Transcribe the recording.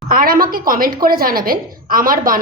আর আমাকে কমেন্ট করে জানাবেন আমার।